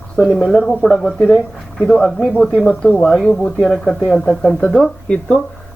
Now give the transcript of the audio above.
So ನಿಮ್ಮೆಲ್ಲರಿಗೂ ಕೂಡ ಗೊತ್ತಿದೆ, ಇದು ಅಗ್ನಿಭೂತಿ ಮತ್ತು ವಾಯುಭೂತಿಯರ ಕತೆ ಅಂತಕ್ಕಂಥದ್ದು ಇತ್ತು.